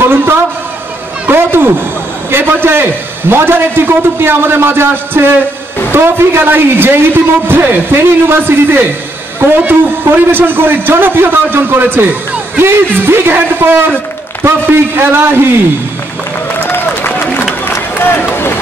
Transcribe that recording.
বলুন তো? কৌতুক। এ পর্যায়ে মজার একটি কৌতুক নিয়ে আমাদের মাঝে আসছে তৌফিক এলাহি, যে ইতিমধ্যে ফেনী ইউনিভার্সিটিতে কৌতুক পরিবেশন করে জনপ্রিয়তা অর্জন করেছে। Please big hand for Taufiq Elahi.